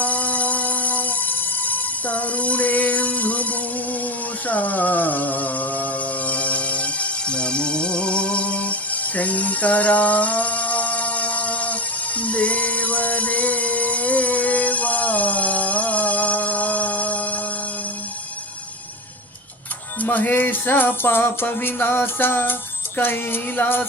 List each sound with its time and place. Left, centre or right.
0.0 s music: left
20.0 s music: left